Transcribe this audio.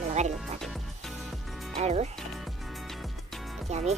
লগাই দিলোঁ আৰু এতিয়া আমি।